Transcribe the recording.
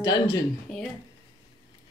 Dungeon. Yeah.